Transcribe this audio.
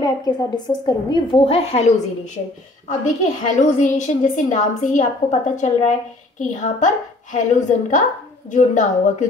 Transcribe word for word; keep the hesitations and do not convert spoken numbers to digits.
मैं आपके साथ डिस्कस करूंगी वो है हैलोजिनेशन। अब देखिए हैलोजिनेशन जैसे नाम से ही आपको पता चल रहा है कि यहाँ पर हैलोजन का जुड़ना होगा, क्योंकि।